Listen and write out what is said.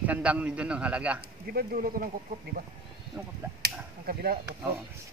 100 milyon ng halaga. Di ba dulo to ng kutkot, di ba? Yung kapla. Ang kabila, kutkot. Oo.